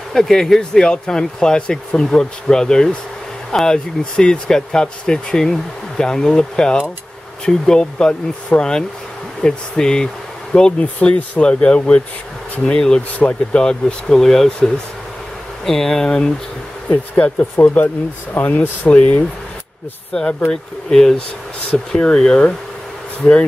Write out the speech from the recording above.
Okay, here's the all-time classic from Brooks Brothers. As you can see, it's got top stitching down the lapel, two gold button front. It's the Golden Fleece logo, which to me looks like a dog with scoliosis. And it's got the four buttons on the sleeve. This fabric is superior. It's very